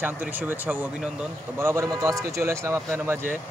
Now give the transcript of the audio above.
আন্তরিক শুভেচ্ছা ও অভিনন্দন। তো বরাবরের মতো আজকে চলে আসলাম আপনাদের মাঝে।